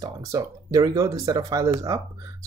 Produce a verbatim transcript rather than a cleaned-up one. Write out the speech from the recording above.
So there we go, the setup file is up.